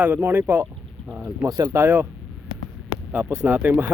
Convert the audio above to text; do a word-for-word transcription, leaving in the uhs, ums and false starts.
Good morning po. Uh, Pumasyal tayo. Tapos natin.